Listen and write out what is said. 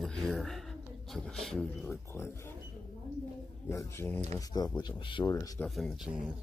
We're here to the shoes really quick. You got jeans and stuff, which I'm sure there's stuff in the jeans.